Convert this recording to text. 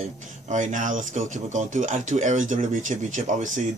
Alright, now let's go keep it going through. Attitude Era's WWE Championship. Obviously,